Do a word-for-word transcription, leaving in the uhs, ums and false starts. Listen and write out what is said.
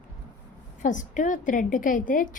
First థ్రెడ్కి అయితే.